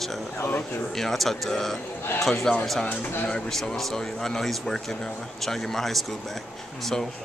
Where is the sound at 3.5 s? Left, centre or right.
Centre.